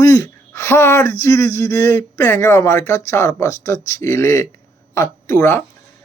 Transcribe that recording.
ওই হাড় জিরে জিরে প্যাংরা মার্কা চার পাঁচটা ছেলে, আর তোরা।